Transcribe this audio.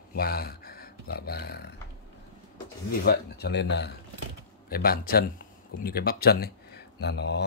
Và chính vì vậy cho nên là cái bàn chân cũng như cái bắp chân ấy là nó.